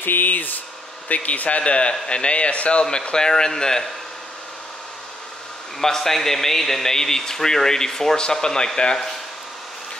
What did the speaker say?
I think he's had an ASL McLaren, the Mustang they made in 83 or 84, something like that.